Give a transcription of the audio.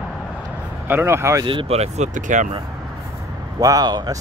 I don't know how I did it, but I flipped the camera. Wow, that's